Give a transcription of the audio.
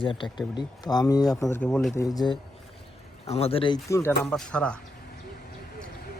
একটা অ্যাক্টিভিটি। তো আমি আপনাদেরকে বলে দিই যে আমাদের এই তিনটা নাম্বার ছাড়া।